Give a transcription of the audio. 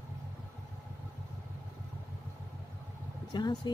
जहाँ से।